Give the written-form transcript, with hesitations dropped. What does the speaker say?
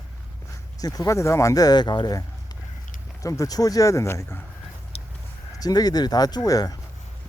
지금 풀밭에 들어가면 안 돼, 가을에. 좀 더 추워져야 된다니까. 진드기들이 다 죽어요.